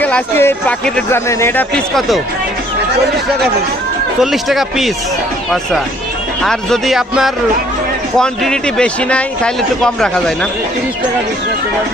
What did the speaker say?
আজকে পাখির রেট জানেন, এটা পিস কত? 40 টাকা পিস। 40 টাকা পিস। আচ্ছা, আর যদি আপনার কোয়ান্টিটি বেশি নাই তাহলে একটু কম রাখা যায় না? 30 টাকা পিস।